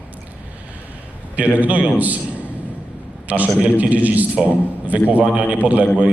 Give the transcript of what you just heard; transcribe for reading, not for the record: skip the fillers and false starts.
Pielęgnując nasze wielkie dziedzictwo wykuwania niepodległej